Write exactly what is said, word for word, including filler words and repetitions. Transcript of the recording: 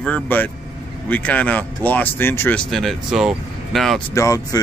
But we kind of lost interest in it, so now it's dog food.